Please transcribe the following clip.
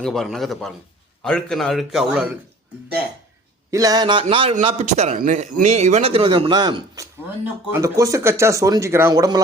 அங்கே பாருங்க, நகத்தை பாருங்க. அழுக்குன்னா அழுக்கு, அவ்வளோ அழுக்கு. இல்லை, நான் பிச்சு தரேன். நீ இவன் என்ன தெரியுமா பண்ணா, அந்த கொசு கச்சா சொரிஞ்சிக்கிறான் உடம்பெல்லாம்.